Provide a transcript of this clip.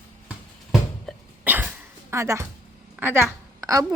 അതാ അതാ.